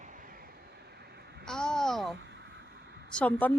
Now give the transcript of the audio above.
อ้าว ชมต้น